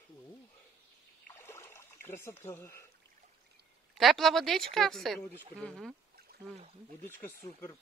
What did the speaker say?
О, красота. Тепла водичка, син? Тепленька водичка, да. Угу. Водичка супер.